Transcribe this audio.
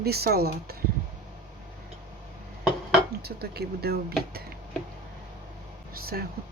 Салат. Це такий буде обід. Все.